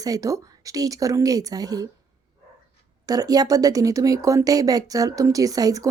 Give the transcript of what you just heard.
आहे तो स्टिच करून घ्यायचा आहे. तर या पद्धतीने तुम्ही कोणत्याही बॅगचा तुमची साईज.